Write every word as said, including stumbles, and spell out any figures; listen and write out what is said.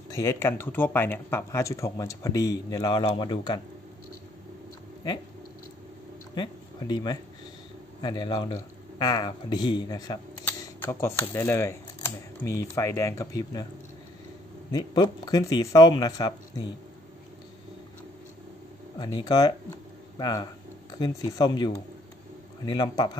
test กันทั่วๆไปเนี่ยปรับ ห้าจุดหก มันจะพอดี เดี๋ยวเราลองมาดูกัน เอ๊ะ เอ๊ะ พอดีไหมอ่ะเดี๋ยวลองดู อ่า พอดีนะครับ ก็กดสุดได้เลย มีไฟแดงกระพริบนะ นี่ปุ๊บ ขึ้นสีส้มนะครับ นี่ อันนี้ก็ อ่า ขึ้นสีส้มอยู่ อันนี้ลองปรับ